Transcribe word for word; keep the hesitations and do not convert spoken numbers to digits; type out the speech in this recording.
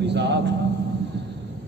साहब।